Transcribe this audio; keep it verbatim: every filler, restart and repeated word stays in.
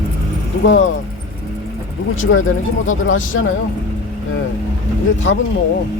누가 누굴 찍어야 되는지 뭐 다들 아시잖아요. 예. 이제 답은 뭐.